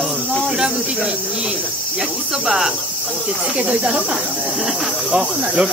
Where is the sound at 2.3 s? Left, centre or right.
Centre.